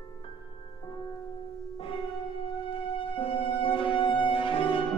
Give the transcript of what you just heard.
(no speech)